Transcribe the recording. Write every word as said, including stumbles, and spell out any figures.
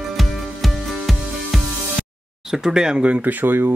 So today I'm going to show you